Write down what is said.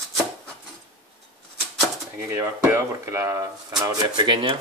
Aquí hay que llevar cuidado porque la zanahoria es pequeña.